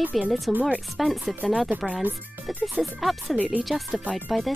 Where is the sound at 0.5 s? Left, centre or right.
Right.